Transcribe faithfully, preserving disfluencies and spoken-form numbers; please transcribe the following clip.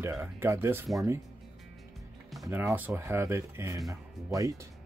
Uh, got this for me. And then I also have it in white.